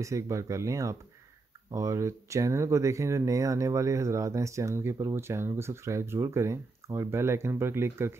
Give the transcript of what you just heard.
इसे एक बार कर लें आप। और चैनल को देखें, जो नए आने वाले हज़रात हैं इस चैनल के ऊपर, वो चैनल को सब्सक्राइब ज़रूर करें और बेल आइकन पर क्लिक करके।